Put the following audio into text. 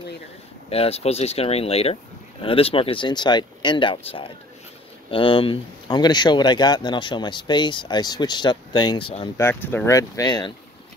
Later. Supposedly it's going to rain later. This market is inside and outside. I'm going to show what I got, and then I'll show my space. I switched up things. I'm back to the red van.